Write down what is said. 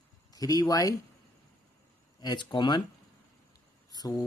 3y as common. So